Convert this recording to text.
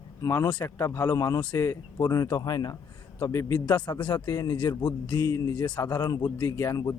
মানুষ একটা ভালো মানুষে পরিণত হয় না। তবে বিদ্যার সাথে সাথে নিজের বুদ্ধি, নিজের সাধারণ বুদ্ধি, জ্ঞান বুদ্ধি।